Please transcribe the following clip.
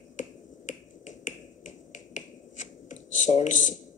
Salts.